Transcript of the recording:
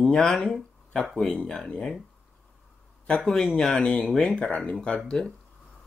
විඥානය චක්කු විඥානයයි. චක්කු විඥානයෙන් වෙන් කරන්නේ මොකද්ද?